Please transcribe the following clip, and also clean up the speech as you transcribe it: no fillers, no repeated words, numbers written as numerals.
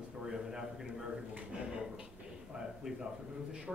Story of an African-American woman pulled over by a police officer, but it was a short.